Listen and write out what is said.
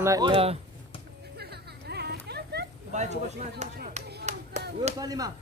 Naik lah. Coba, coba, coba, coba. 4-5.